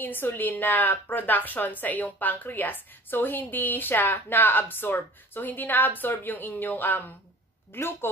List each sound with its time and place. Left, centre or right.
0.0 s a woman's voice: left
7.7 s a woman's voice: left